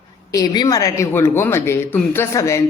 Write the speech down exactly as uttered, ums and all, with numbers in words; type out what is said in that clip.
A B Marathi होलगोमध्ये तुमचं सगळ्यांचं.